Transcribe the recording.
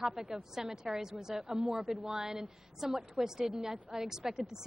Topic of cemeteries was a morbid one and somewhat twisted, and I expected to see.